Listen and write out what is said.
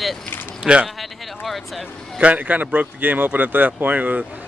Yeah. I had to hit it hard, so. Kind of broke the game open at that point.